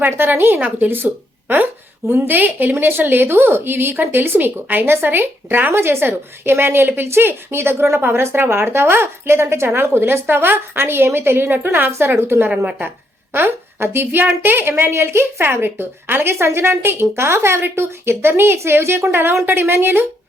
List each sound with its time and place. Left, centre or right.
0.0 s speech: right
11.9 s speech: right
12.5 s speech: centre
13.3 s speech: right